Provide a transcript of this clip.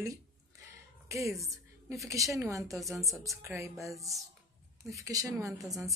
Guys, nifikisheni 1000 subscribers. Nifikisheni 1000.